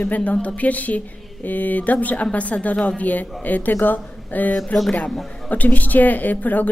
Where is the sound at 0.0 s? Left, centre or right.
Left.